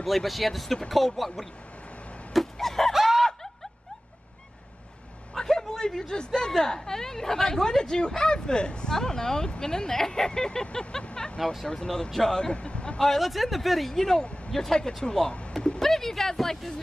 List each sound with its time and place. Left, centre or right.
0.0 s speech: centre
2.6 s a sound: centre
2.9 s a sound: centre
5.3 s a sound: centre
6.6 s speech: centre
8.9 s speech: centre
12.5 s a man's voice: left
13.2 s speech: centre
14.5 s speech: centre
15.8 s speech: centre